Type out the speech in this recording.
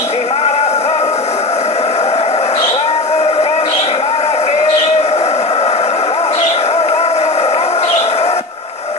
Die Mara kommt. Ramos kommt, die Mara geht. Noch nicht vorbei.